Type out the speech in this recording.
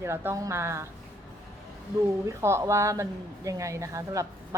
ดี๋ยวเราต้องมา ดูวิเคราะห์ว่ามันยังไงนะคะสำหรับ